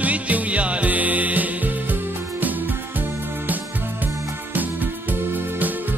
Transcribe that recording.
တွေ့ကြုံရတယ်။